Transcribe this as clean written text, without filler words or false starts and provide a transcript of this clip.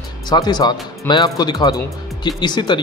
साथ ही साथ मैं आपको दिखा दूं कि इसी तरीके।